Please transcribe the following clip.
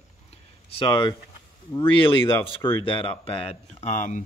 So really they've screwed that up bad.